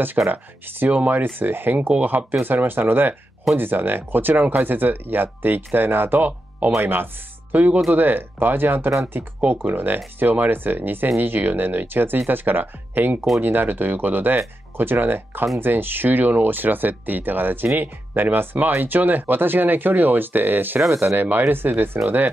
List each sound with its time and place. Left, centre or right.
0.3 s speech: right
20.9 s speech: right
21.2 s speech: right